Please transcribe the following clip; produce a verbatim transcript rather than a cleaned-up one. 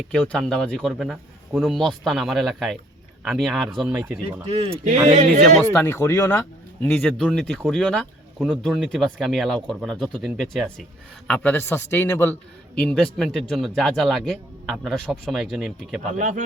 কেউ চান্দাবাজি করবে না, কোনো মস্তান আমার এলাকায় আমি আর জন্মাইতে দিব না। আমি নিজে মস্তানি করিও না, নিজে দুর্নীতি করিও না, কোনো দুর্নীতিবাজকে আমি অ্যালাউ করবো না যতদিন বেঁচে আছি। আপনাদের সাস্টেইনেবল ইনভেস্টমেন্টের জন্য যা যা লাগে আপনারা সবসময় একজন এমপিকে পাবেন।